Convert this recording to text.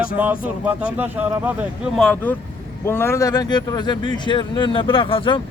Mağdur, vatandaş araba bekliyor, mağdur. Bunları da ben götüreceğim, Büyükşehir'in önüne bırakacağım.